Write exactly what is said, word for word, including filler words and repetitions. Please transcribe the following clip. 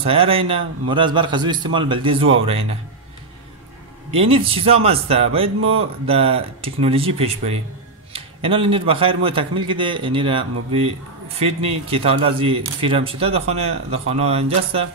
همسایه رینه، مورا از برق از او استعمال بلدی زو او رینه. اینی چیزا هم هسته، باید ما در تکنولوژی پیش بریم. اینا لینیر بخیر مو تکمیل کده، اینی را مبری feed نی که تا حالا ازی feed هم شده در خانه، در خانه اینجا.